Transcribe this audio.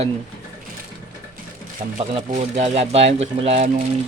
Tambak na po lalabahin ko simula nung.